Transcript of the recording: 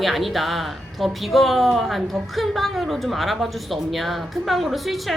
아니다. 더 bigger한 더 큰 방으로 좀 알아봐 줄 수 없냐. 큰 방으로 스위치할